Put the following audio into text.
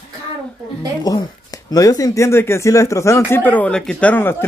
Por dentro. No, yo sí entiendo de que sí la destrozaron, sí, pero le quitaron las